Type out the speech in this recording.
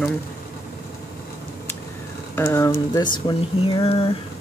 This one here.